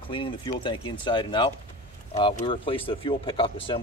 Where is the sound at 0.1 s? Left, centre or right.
Centre.